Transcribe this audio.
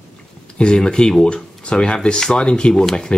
is in the keyboard. So we have this sliding keyboard mechanism.